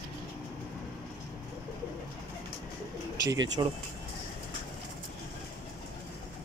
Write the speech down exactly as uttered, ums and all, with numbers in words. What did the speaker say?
ठीक है, छोड़ो।